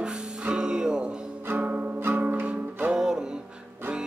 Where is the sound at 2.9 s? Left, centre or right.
Centre.